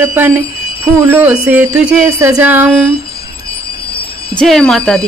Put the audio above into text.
अर्पण फूलों से तुझे सजाऊं। जय माता दी।